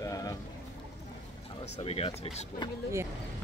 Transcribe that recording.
Palace that we got to explore. Yeah.